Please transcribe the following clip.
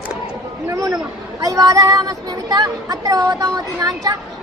नमो नमः। अभिवादयामस्मि अत्र भवतामतिनाञ्च।